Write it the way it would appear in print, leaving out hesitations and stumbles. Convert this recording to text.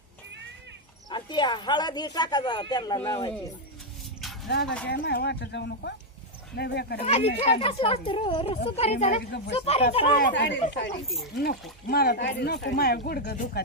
आणि ती हळद ही टाका जरा त्यांना लावायची. दादा काय नाही वाटत जाऊ नको, लय बेकार. आधी खेळ कसला असतो सुपारीचा ना, सुपारीचा. नको मला तर नको, माझ्या गुडघं दुखा.